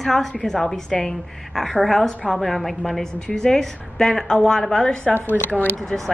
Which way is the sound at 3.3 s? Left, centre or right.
Centre.